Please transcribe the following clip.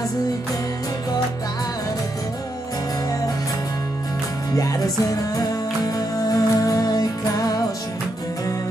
ずいてへこたれてやるせない顔して。